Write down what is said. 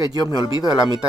Que yo me olvido de la mitad.